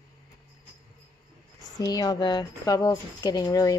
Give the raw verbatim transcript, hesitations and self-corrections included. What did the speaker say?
See all the bubbles? It's getting really